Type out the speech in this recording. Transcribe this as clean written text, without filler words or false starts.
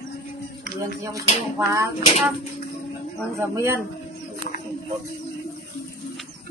មានខ្ញុំឈ្មោះវ៉ាពូសាមាន។